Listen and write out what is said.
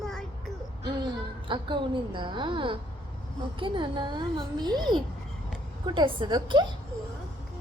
అక్క ఉండిందా? ఓకే నాన్న, mummy కుట్టేస్తుంది. Okay.